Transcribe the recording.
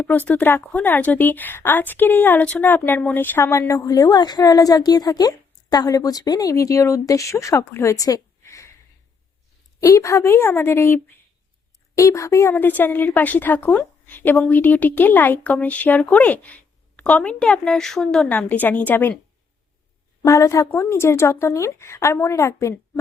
প্রস্তুত রাখুন। আর যদি আজকের এই আলোচনা আপনার মনে সামান্য হলেও আশার আলো জাগিয়ে থাকে, তাহলে বুঝবেন এই ভিডিওর উদ্দেশ্য সফল হয়েছে। এইভাবেই আমাদের চ্যানেলের পাশে থাকুন এবং ভিডিওটিকে like, comment, share করে কমেন্টে আপনার সুন্দর নামটি জানিয়ে যাবেন। ভালো থাকুন, নিজের যত্ন নিন আর মনে রাখবেন।